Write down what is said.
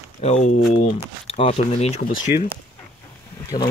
É a torneirinha de combustível, que eu não